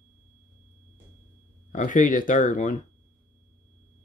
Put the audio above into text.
I'll show you the third one.